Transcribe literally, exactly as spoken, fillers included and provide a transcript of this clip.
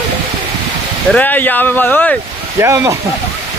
अरे यहाँ में मत, ओए यहाँ में।